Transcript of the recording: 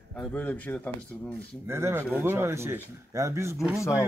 Yani böyle bir şeyle tanıştırdığınız için. böyle bir Ne demek, olur mu öyle şeyle yaptığınız şey? için. Yani biz gurur Sağ.